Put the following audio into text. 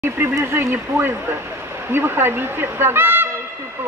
При приближении поезда не выходите за ограждающую полосу.